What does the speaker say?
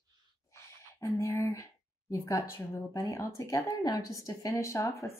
And there you've got your little bunny all together. Now just to finish off with